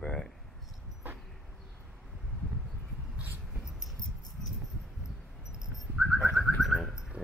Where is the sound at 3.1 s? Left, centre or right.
Right.